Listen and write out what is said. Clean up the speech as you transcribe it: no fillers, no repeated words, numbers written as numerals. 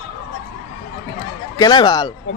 কেনাই ভাল।